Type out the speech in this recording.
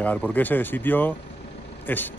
Porque ese sitio es